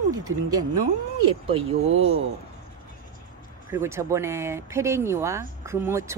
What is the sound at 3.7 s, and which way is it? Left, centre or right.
Speech, centre.